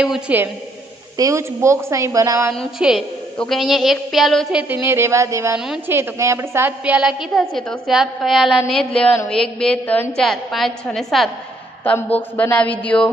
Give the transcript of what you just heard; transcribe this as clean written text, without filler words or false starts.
છે તેવું જ બોક્સ અહીં બનાવવાનું છે. તો કે અહીંયા એક પ્યાલો છે તેને રહેવા દેવાનું છે. તો કે આપણે 7 પ્યાલા કીધા છે, તો 7 પ્યાલાને જ લેવાનું. 1, 2, 3, 4, 5, 6 ને 7. તો આમ બોક્સ બનાવી દો.